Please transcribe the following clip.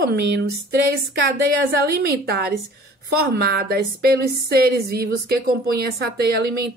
Menos três cadeias alimentares formadas pelos seres vivos que compõem essa teia alimentar.